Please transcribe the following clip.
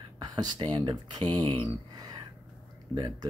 A stand of cane that